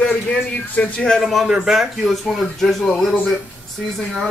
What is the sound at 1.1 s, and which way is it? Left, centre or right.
Speech, centre.